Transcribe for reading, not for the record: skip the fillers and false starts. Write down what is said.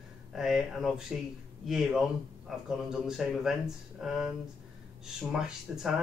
And obviously, year on, I've gone and done the same event and smashed the time.